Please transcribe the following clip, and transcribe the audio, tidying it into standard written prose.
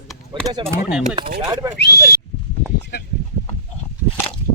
వచ్చేసాడు.